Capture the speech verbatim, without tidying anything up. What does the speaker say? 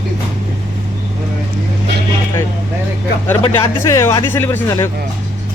अरे, बड्डे आधी आधी सेलिब्रेशन झालं.